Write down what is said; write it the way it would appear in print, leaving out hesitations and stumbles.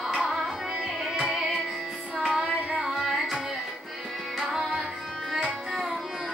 सारा झगड़ा खत्म।